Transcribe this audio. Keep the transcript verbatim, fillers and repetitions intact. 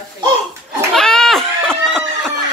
Oh!